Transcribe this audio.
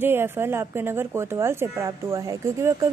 यह फल आपके नगर कोतवाल से प्राप्त हुआ है, क्योंकि वह कभी।